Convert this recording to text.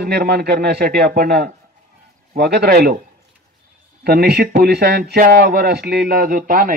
निर्माण करण्यासाठी आपण वागत राहिलो तर निश्चित पोलिसांच्या वर असलेला जो ताण आहे.